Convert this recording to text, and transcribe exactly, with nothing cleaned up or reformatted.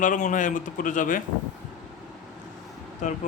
মনে হয় এর মধ্যে পড়ে যাবে। তারপর।